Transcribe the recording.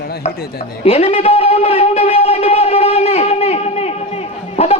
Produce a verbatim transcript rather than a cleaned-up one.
Heat అవుతుంది. ఎనిమిదో round రెండు వేల అడుగుల దూరాన్ని.